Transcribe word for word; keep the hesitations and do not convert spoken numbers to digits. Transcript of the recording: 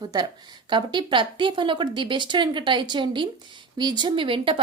కాబట్టి ప్రతి పనిలో కూడా the best చేయడానికి ట్రై చేయండి. విజయం మీ వెంట.